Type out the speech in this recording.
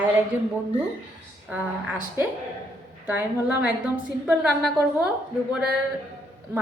একজন বন্ধু আসবে, তো আমি ভাবলাম একদম সিম্পল রান্না করব দুপুরের।